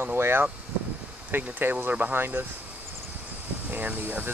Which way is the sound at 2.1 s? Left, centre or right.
Right.